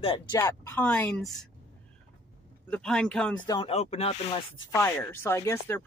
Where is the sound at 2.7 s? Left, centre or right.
Centre.